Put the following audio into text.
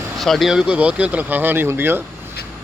ساڈیاں وی کوئی بہتیاں تنخواہاں نہیں ہوندیاں۔